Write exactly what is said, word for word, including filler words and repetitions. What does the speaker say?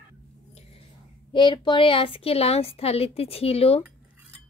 এরপরে আজকে লাঞ্চ থালিতে ছিল।